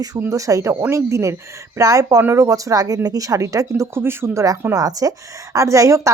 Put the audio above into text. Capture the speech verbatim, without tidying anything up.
সুন্দর শাড়িটা, অনেক দিনের, প্রায় পনেরো বছর আগের নাকি শাড়িটা, কিন্তু খুবই সুন্দর এখনও আছে। আর যাই হোক।